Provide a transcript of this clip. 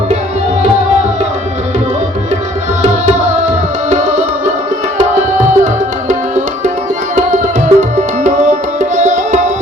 लोक।